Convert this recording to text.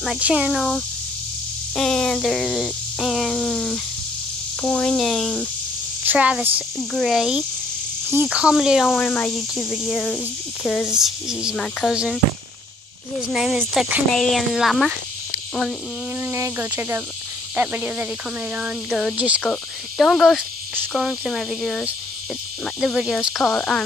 My channel, and there's and boy named Travis Gray. He commented on one of my YouTube videos because he's my cousin. His name is the Canadian Llama on the internet. Go check out that video that he commented on. Don't go scrolling through my videos. The video is called.